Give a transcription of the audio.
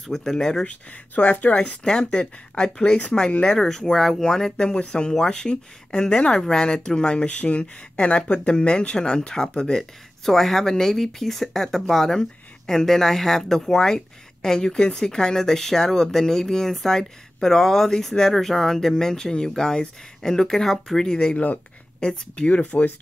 With the letters. So after I stamped it, I placed my letters where I wanted them with some washi, and then I ran it through my machine and I put dimension on top of it. So I have a navy piece at the bottom, and then I have the white, and you can see kind of the shadow of the navy inside, but all these letters are on dimension, you guys, and look at how pretty they look. It's beautiful. It's